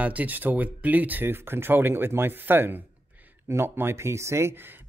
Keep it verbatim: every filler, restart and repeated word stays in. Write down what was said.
Uh, digital with Bluetooth, controlling it with my phone, not my P C.